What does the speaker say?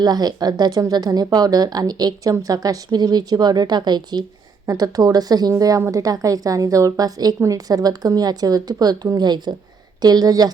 आहे. अर्धा चमचा धने पावडर आणि 1 चमचा काश्मीरी मिरची पावडर टाकायची. नंतर थोडंसं हिंग यामध्ये टाकायचं आणि जवळपास 1 मिनिट सर्वात कमी आचेवरती परतून घ्यायचं. तेल जर जास्त.